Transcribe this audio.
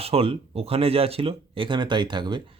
আসল ওখানে যা ছিল এখানে তাই থাকবে।